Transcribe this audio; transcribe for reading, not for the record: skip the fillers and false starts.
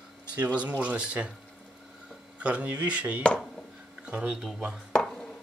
Все возможности корневища и коры дуба.